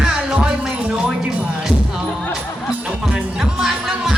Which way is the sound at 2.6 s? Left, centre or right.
Centre.